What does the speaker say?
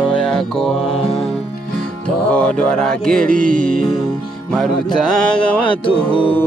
Yakwa tondũ arangĩri marutaga wa tũhũ.